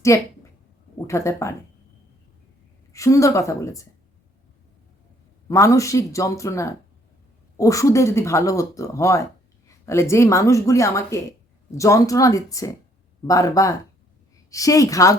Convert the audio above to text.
Step উঠাতে পারে। সুন্দর কথা বলেছে। মানসিক যন্ত্রণার ওষুধে যদি ভালো হয়, তাহলে যেই মানুষগুলি আমাকে যন্ত্রণা দিচ্ছে বারবার, সেই ঘা।